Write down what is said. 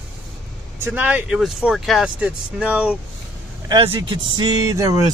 Tonight it was forecasted snow. As you can see, there was